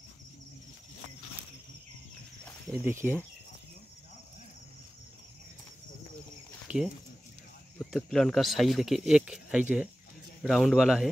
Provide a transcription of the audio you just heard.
ये देखिए कि प्रत्येक प्लांट का साइज देखिए, एक साइज है, राउंड वाला है।